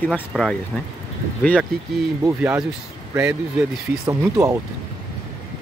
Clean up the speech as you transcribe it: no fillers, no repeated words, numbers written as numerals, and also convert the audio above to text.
Nas praias, né? Veja aqui que em Boa Viagem os prédios e edifícios são muito altos.